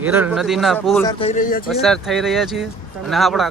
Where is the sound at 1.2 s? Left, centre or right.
Centre.